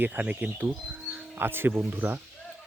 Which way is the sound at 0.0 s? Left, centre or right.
Right.